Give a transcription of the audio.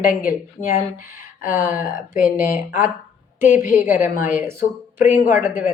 ഉണ്ടെങ്കിൽ ഞാൻ പിന്നെ അതിഭീകരമായ സുപ്രീം കോടതി വരെ.